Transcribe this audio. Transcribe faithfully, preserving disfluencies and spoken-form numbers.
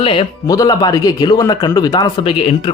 ಮೊದಲ ಬಾರಿಗೆ ಗೆಲುವನ್ನ ಕಂಡು ವಿಧಾನಸಭೆಗೆ ಎಂಟ್ರಿ.